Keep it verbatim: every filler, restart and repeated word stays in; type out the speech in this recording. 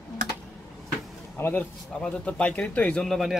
আমাদের আমাদের তো পাইকারি তো, এই জন্য মানে।